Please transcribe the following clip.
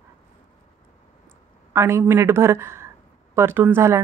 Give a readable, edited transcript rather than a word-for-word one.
आणि मिनिटभर परतून झाल्या.